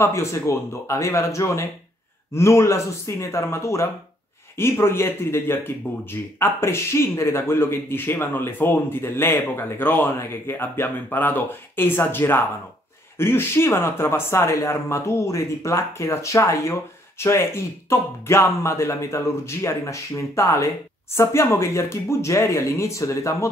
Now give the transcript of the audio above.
Pio II aveva ragione? Nulla sostiene armatura? I proiettili degli archibugi, a prescindere da quello che dicevano le fonti dell'epoca, le cronache che abbiamo imparato, esageravano. Riuscivano a trapassare le armature di placche d'acciaio, cioè il top gamma della metallurgia rinascimentale? Sappiamo che gli archibugieri all'inizio dell'età moderna